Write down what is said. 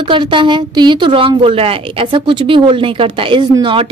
करता है, तो ये तो रॉन्ग बोल रहा है, ऐसा कुछ भी होल्ड नहीं करता, is not.